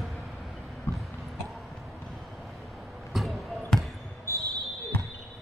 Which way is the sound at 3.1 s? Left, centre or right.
Centre.